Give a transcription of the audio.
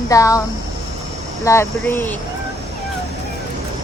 Down Library.